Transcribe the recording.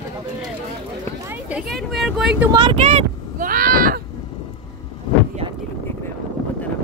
Guys, again we are going to market. ये aunty लोग देख रहे हो बहुत।